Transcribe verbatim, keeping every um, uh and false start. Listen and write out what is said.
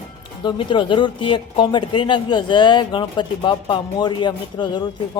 તો મિત્રો, જરૂરથી એક કોમેન્ટ કરી નાખજો, જય ગણપતિ બાપા મોર્યા. મિત્રો, જરૂરથી.